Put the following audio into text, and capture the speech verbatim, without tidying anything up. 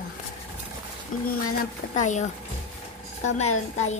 Maghanap pa tayo. Pa meron tayo.